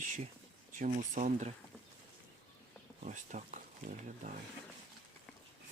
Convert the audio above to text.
Чим у Сандри. Ось так виглядає.